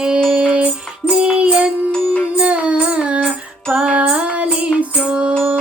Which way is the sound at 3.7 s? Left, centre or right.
Right.